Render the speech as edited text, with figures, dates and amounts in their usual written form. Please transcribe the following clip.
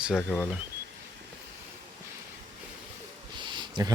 যাকে বলে। এখানে।